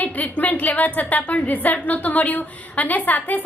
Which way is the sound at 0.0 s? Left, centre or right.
Left.